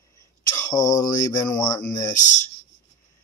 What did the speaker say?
Totally been wanting this.